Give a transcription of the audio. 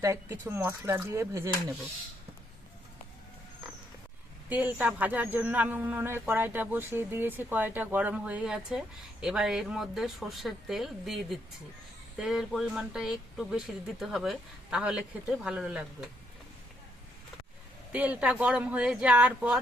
তাই কিছু মশলা দিয়ে ভেজে নেব। তেলটা ভাজার জন্য আমি উনুনে কড়াইটা বসিয়ে দিয়েছি। কড়াইটা গরম হয়ে গেছে। এবার এর মধ্যে সর্ষের তেল দিয়ে দিচ্ছি। তেলের পরিমাণটা একটু বেশি দিতে হবে, তাহলে খেতে ভালো লাগবে। তেলটা গরম হয়ে যাওয়ার পর।